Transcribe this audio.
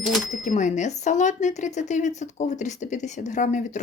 Ось такий майонез салатний 30%, 350 грамів від.